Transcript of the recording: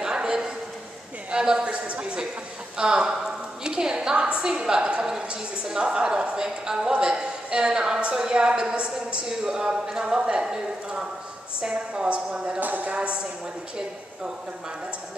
I did. I love Christmas music. You can't not sing about the coming of Jesus enough, I don't think. I love it. And so, yeah, I've been listening to, and I love that new Santa Claus one that all the guys sing when the kid, oh, never mind, that's